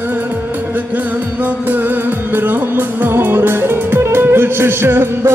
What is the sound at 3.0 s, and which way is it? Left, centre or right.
Music, right.